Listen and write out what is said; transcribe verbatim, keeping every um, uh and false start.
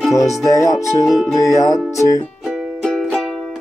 'Cause they absolutely had to.